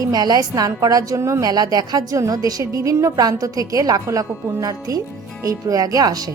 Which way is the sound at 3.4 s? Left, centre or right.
Right.